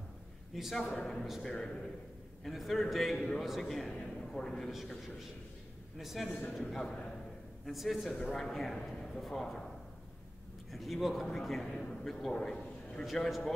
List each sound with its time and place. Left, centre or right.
0.6 s a man's voice: centre
0.9 s a man's voice: centre
10.7 s a man's voice: centre
13.0 s a man's voice: centre